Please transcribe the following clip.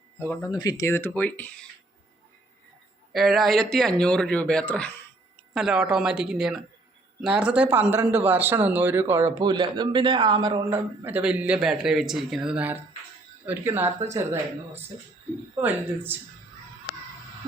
അതുകൊണ്ടൊന്ന് fit ചെയ്തിട്ട് പോയി. 7500 രൂപ അത്ര. നല്ല ഓട്ടോമാറ്റിക്കിന്റെയാണ്. നേരത്തെ 12 വർഷം നിന്നു, ഒരു കുഴപ്പമില്ല. ഇതും പിന്നെ ആമറോണിന്റെ മറ്റേ വലിയ ബാറ്ററി വെച്ചിരിക്കുന്നത്. ഒരിക്കൽ നേരത്തെ ചെറുതായിരുന്നു കുറച്ച്, ഇപ്പോൾ വലുത് വെച്ചു.